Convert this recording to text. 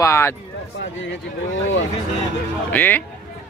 Gente boa. Hein?